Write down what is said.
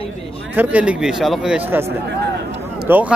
40 55 aloqaga chiqasizlar. Tog'a.